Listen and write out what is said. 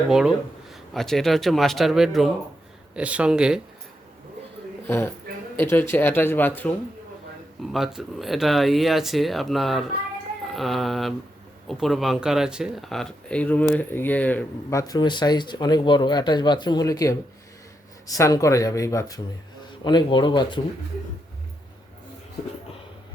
বড়। আচ্ছা, এটা হচ্ছে মাস্টার বেডরুম, এর সঙ্গে হ্যাঁ, এটা হচ্ছে অ্যাটাচ বাথরুম। এটা ইয়ে আছে আপনার, উপরে বাংকার আছে। আর এই রুমে ইয়ে বাথরুমের সাইজ অনেক বড়। অ্যাটাচ বাথরুম হলে কী হবে, স্নান করা যাবে এই বাথরুমে। অনেক বড় বাথরুম।